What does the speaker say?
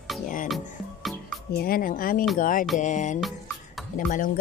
Yan. Yan ang aming garden. Yan ang malunggay.